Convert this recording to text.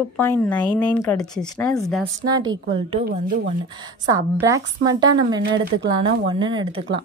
0.99 கிடச்சிச்சின்னா is does not equal to வந்து 1. So அப்ராக்சிமேட்டாக நம்ம என்ன எடுத்துக்கலாம்னா 1ன்னு எடுத்துக்கலாம்.